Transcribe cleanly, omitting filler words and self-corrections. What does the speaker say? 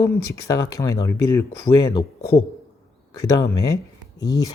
직사각형의 넓이를 구해 놓고 그 다음에 이